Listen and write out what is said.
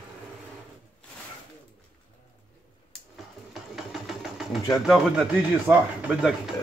ومشان تاخذ نتيجة صح بدك.